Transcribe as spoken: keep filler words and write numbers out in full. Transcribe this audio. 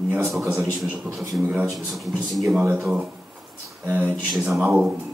Nieraz pokazaliśmy, że potrafimy grać wysokim pressingiem, ale to e, dzisiaj za mało.